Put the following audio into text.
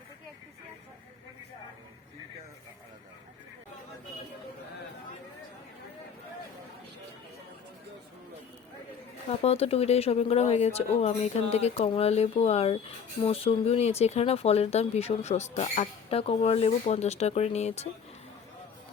আপাতত টুকিটাকি শপিং করা হয়ে গেছে। ও আমি এখান থেকে কমলা লেবু আর মৌসুম্বিও নিয়েছি। এখানে না ফলের দাম ভীষণ সস্তা, 8টা কমলা লেবু 50 টাকা করে নিয়েছে।